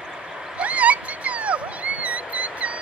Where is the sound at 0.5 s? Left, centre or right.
Right.